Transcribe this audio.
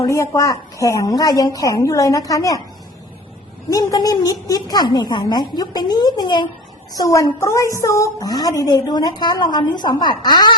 เรียกว่าแข็งค่ะยังแข็งอยู่เลยนะคะ เนี่ย นิ่มก็นิ่มนิดๆค่ะเนี่ยค่ะเห็นไหมยุบไปนิดนึงเอง ส่วนกล้วยสุกเด็กๆดูนะคะ ลองเอานิ้วสัมผัส